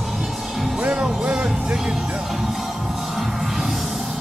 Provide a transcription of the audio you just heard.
Wiggle, wiggle, shake it down.